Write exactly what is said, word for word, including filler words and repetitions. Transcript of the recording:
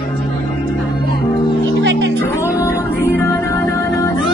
ఇటు పెట్టండి.